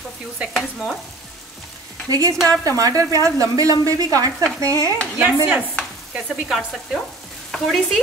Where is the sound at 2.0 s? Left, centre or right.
Right.